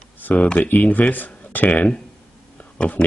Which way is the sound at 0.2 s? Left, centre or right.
Left.